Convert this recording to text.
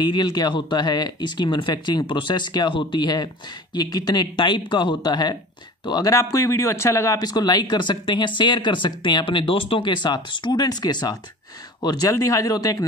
Material क्या होता है, इसकी मैन्युफैक्चरिंग प्रोसेस क्या होती है, ये कितने टाइप का होता है। तो अगर आपको ये वीडियो अच्छा लगा आप इसको लाइक कर सकते हैं, शेयर कर सकते हैं अपने दोस्तों के साथ, स्टूडेंट्स के साथ, और जल्दी हाजिर होते हैं एक।